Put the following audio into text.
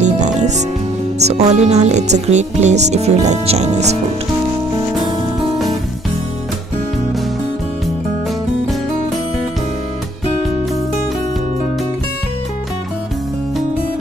Nice. So all in all, it's a great place if you like Chinese food.